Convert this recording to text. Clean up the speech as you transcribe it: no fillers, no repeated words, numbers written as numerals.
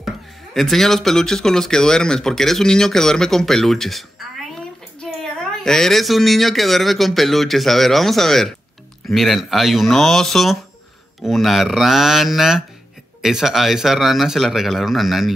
Enseña los peluches con los que duermes, porque eres un niño que duerme con peluches. Ay, yo ya. Eres un niño que duerme con peluches. A ver, vamos a ver. Miren, hay un oso, una rana. A esa rana se la regalaron a Nani.